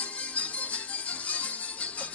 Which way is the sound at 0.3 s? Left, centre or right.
Left.